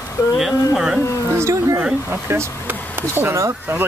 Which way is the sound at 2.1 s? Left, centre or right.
Right.